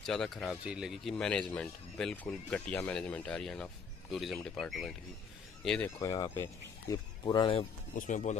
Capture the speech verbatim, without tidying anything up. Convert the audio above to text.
ज़्यादा ख़राब चीज़ लगी कि मैनेजमेंट बिल्कुल घटिया मैनेजमेंट है हरियाणा टूरिज्म डिपार्टमेंट की। ये देखो यहाँ पे ये पुराने उसमें बोला।